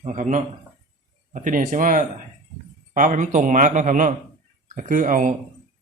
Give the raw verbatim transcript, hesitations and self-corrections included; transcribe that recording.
เนาะครับเนาะ อาทีนี้สิว่า ปรับให้มันตรง mark เนาะครับเนาะก็คือเอา